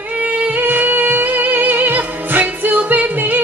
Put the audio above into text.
Free to be me.